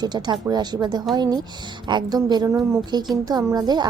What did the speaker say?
সেটা ঠাকুরের আশীর্বাদে হয়নি। একদম বেরোনোর মুখেই কিন্তু আমাদের।